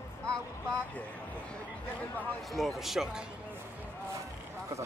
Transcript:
Yeah, it's more of a shock because I